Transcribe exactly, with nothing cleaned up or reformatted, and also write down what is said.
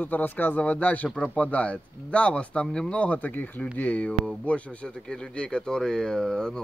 Что-то рассказывать дальше, пропадает. Да, вас там немного таких людей, больше все-таки людей, которые, ну,